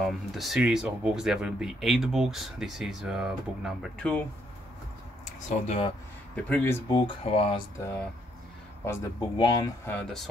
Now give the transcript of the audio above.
The series of books, there will be 8 books. This is book number 2. So the previous book was the book 1, the